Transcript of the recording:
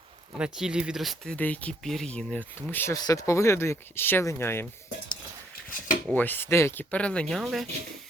На тілі відрости деякі пір'їни, тому що все по вигляду як ще линяє. Ось, деякі перелиняли.